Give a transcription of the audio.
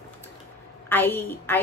I